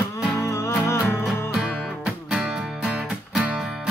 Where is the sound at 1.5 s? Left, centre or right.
Centre.